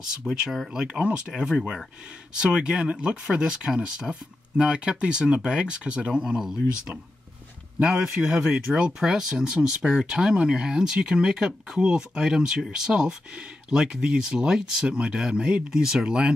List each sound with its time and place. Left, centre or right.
0.2 s speech: centre
7.8 s speech: centre